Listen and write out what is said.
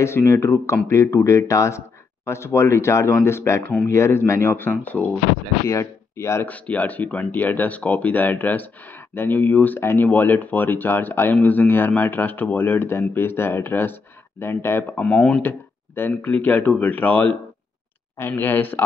You need to complete today task. First of all, recharge on this platform. Here is many options, so select here TRX TRC20 address, copy the address, then you use any wallet for recharge. I am using here my Trust wallet, then paste the address, then type amount, then click here to withdrawal. And guys,